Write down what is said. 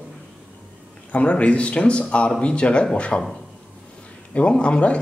আমরা রেজিস্ট্যান্স আরবির জায়গায় বসাবো এবং আমরা